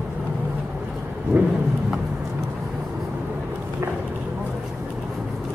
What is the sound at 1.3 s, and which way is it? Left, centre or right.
Thunder, right.